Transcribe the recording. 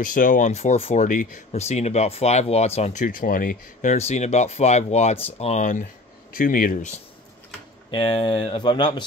Or so on 440. We're seeing about 5 watts on 220, and we're seeing about 5 watts on 2 meters. And if I'm not mistaken,